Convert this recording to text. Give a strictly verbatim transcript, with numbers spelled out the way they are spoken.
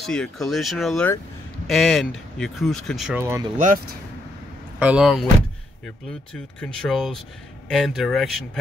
See your collision alert and your cruise control on the left, along with your Bluetooth controls and direction.